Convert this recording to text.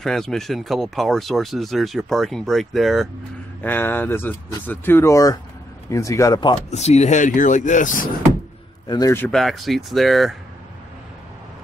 Transmission, couple power sources. There's your parking brake there. And this is a two-door. Means you got to pop the seat ahead here like this. And there's your back seats there.